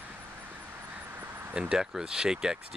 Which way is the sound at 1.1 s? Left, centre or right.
Right.